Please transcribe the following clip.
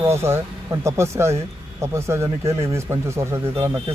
प्रवास आहे, पण तपस्या आहे. तपस्या ज्यांनी केली 20-25 वर्षाची, त्याला नक्कीच.